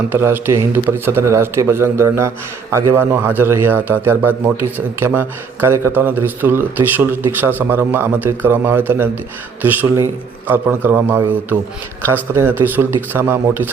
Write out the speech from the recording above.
આંતરરાષ્ટ્રીય હિન્દુ પરિષદ અને રાષ્ટ્રીય બજરંગ દળના આગેવાનો હાજર રહ્યા હતા. ત્યારબાદ મોટી સંખ્યામાં કાર્યકર્તાઓને ત્રિશુલ દીક્ષા સમારંભમાં આમંત્રિત કરવામાં આવ્યા હતા અને ત્રિશુલની અર્પણ કરવામાં આવ્યું હતું. ખાસ કરીને ત્રિશુલ દીક્ષામાં મોટી